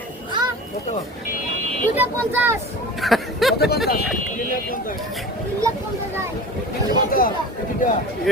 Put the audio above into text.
2টা 50। কত 50? 3 লাখ 50। 3 লাখ 50। 350।